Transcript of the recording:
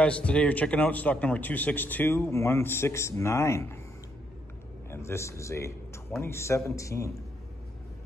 Guys, today you're checking out stock number 262169, and this is a 2017.